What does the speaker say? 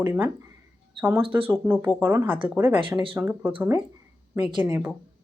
পরিমাণ। সমস্ত শুকনো উপকরণ হাতে করে বেসনের সঙ্গে প্রথমে মেখে নেব।